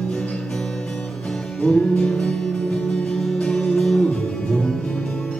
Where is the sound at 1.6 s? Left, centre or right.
Centre.